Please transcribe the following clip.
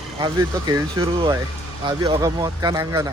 अभी तो खेल शुरू हुआ है, अभी होगा मौत का नांगा.